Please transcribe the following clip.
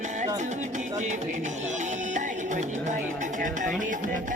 नाचू DJ worry.